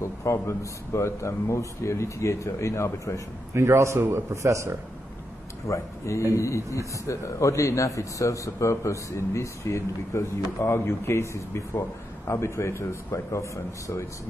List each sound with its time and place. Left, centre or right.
0.0 s a man's voice: left
3.5 s a man's voice: right
5.7 s a man's voice: left